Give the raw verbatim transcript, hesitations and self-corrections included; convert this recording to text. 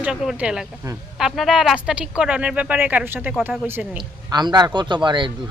চক্রবর্তী এলাকা। হুম। আপনারা রাস্তা ঠিক করানোর ব্যাপারে কারোর সাথে কথা কইছেননি? আমরা কতবার এই।